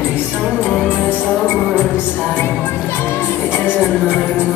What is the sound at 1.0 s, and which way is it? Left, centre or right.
Music, left.